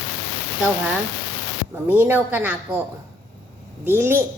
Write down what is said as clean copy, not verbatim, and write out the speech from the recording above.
Ikaw ha, maminaw ka nako. Dili.